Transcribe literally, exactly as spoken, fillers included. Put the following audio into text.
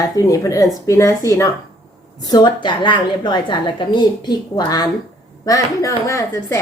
อยู่นี่เพิ่นเอิ้น spinaci เนาะ สดจ้ะล้างเรียบร้อยจ้ะแล้วก็มีพริกหวาน มาพี่น้องมาแซ่บๆ.